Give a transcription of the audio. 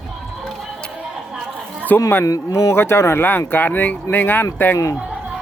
ซุมมันหมู่เขาเจ้าน่ะล้างการในงานแต่ง